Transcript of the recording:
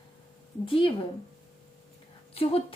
Діви, цього